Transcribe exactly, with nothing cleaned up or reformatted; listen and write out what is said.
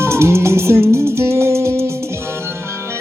ಈ ಸಂಜೆ.